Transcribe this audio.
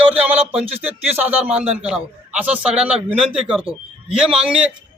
आम्हाला 25 ते 30 हजार मानधन करावं असं सगळ्यांना विनंती करतो. ही मागणी.